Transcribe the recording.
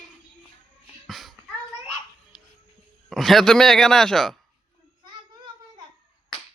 হ্যাঁ, তুমি এখানে আসো।